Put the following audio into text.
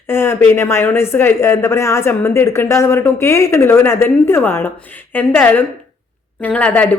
പിന്നെ മയോണൈസ് എന്താ പറയുക, ആ ചമ്മന്തി എടുക്കണ്ടെന്ന് പറഞ്ഞിട്ടും കേൾക്കണില്ല, ഓൻ അതന്നെ വേണം. എന്തായാലും ഞങ്ങളത്.